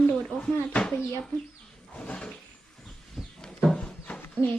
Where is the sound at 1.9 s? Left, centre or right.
Left.